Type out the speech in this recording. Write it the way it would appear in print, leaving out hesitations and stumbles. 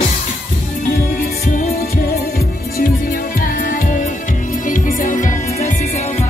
You're a good soldier, choosing your battle. Pick yourself up, dust yourself off.